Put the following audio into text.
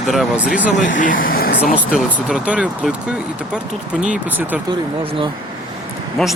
Дерева зрізали і замостили цю територію плиткою, і тепер тут по ній, по цій території можна.